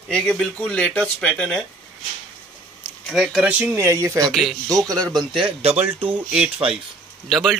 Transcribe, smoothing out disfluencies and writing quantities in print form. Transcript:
एक ये बिल्कुल लेटेस्ट पैटर्न है, क्रशिंग में है ये फैब्रिक। दो कलर बनते हैं, 2285। डबल।